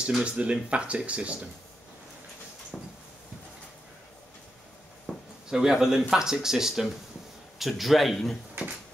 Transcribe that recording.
Is the lymphatic system. So we have a lymphatic system to drain.